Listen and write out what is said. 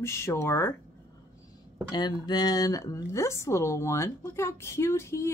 Shore. And then this little one, look how cute he